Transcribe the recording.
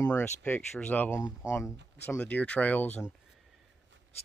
Numerous pictures of them on some of the deer trails and